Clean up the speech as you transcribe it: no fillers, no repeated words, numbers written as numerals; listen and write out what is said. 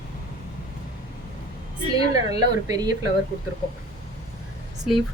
ஸ்லீவில் நல்ல ஒரு பெரிய ஃப்ளவர் கொடுத்துருக்கோம். ஸ்லீவ்.